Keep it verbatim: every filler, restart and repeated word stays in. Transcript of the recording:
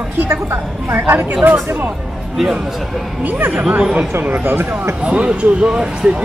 聞いたことは、まあ、あるけど、でもリアルなみんなじゃない。